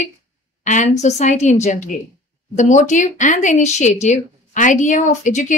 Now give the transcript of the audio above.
And society in general. The motive and the initiative idea of education.